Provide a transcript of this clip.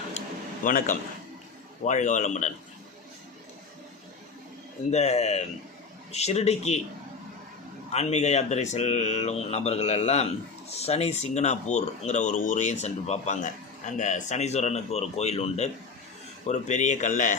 வணக்கம், வாழ்க வளமுடன். இந்த ஷிரடிக்கு ஆன்மீக யாத்திரை செல்லும் நபர்கள் எல்லாம் சனி சிங்கனாப்பூர்ங்கிற ஒரு ஊரையும் சென்று பார்ப்பாங்க. அங்கே சனீஸ்வரனுக்கு ஒரு கோயில் உண்டு. ஒரு பெரிய கல்லை.